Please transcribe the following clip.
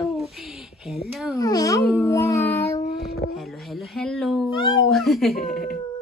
Hello. Hello, hello, hello.